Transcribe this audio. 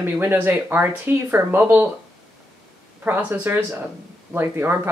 Be Windows 8 RT for mobile processors, like the ARM.